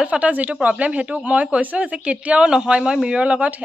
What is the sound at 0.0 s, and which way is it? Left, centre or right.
Speech, right.